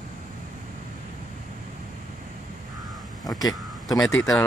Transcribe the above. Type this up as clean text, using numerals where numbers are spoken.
Okey, automatik telah.